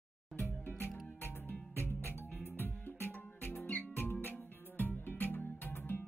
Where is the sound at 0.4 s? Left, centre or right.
Left.